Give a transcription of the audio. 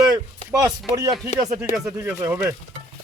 বাস, বড়িয়া, ঠিক আছে, ঠিক আছে, ঠিক আছে, হবে।